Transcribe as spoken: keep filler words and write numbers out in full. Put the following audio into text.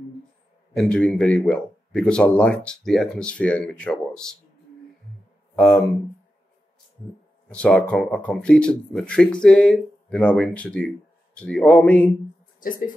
and doing very well because I liked the atmosphere in which I was. Um, so I, com- I completed matric there. Then I went to the to the army. Just before.